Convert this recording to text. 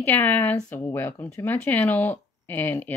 Guys, welcome to my channel, and